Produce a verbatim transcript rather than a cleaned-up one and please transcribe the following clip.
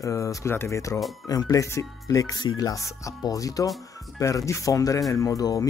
Eh, scusate, vetro, è un plexi, plexiglass apposito per diffondere nel modo